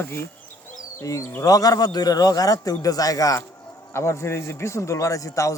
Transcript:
কি এই রগার বা দইরা রগ আরাতে উঠে জায়গা, আবার ফের এই যে বিছুন তোল বাড়াইছি তাও।